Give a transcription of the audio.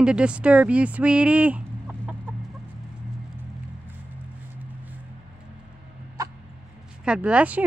To disturb you, sweetie. God bless you.